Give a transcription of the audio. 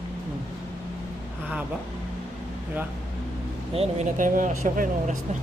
Hahaba. Diba? Ayan, uwi na tayo mga kasyoki. Anong oras na?